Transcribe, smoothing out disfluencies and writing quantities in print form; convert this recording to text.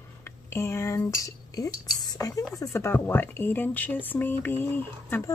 And it's, I think this is about what, 8 inches maybe?